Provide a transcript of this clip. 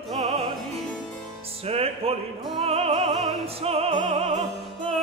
Secoli innalza.